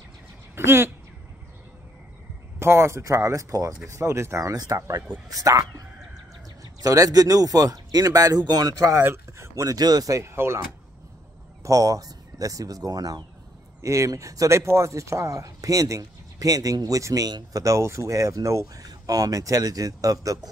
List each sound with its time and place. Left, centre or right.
0.6 s speech: right
2.6 s speech: right
4.5 s speech: right
8.9 s speech: right
9.6 s speech: right
11.6 s speech: right
13.7 s speech: right